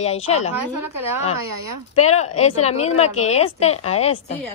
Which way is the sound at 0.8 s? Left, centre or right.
Right.